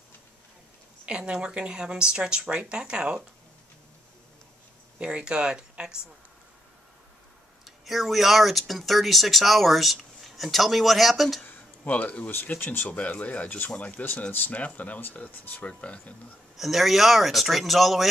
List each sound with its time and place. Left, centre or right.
1.0 s speech: centre
4.9 s speech: centre
7.6 s speech: centre
11.4 s a sound: left
12.3 s speech: left
12.8 s speech: left
16.5 s speech: centre